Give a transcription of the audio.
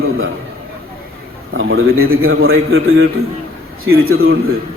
ഒന്നാണ്. നമ്മൾ പിന്നെ ഇതിങ്ങനെ കുറേ കേട്ട് കേട്ട് ശീലിച്ചത് കൊണ്ട്.